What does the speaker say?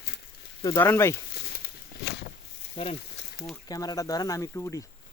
তো ধরেন ভাই, ধরেন ক্যামেরাটা ধরেন, আমি একটু উঠি।